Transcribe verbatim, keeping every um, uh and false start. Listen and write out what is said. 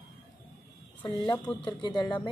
ஃபுல்லாக பூத்துருக்கு இது எல்லாமே.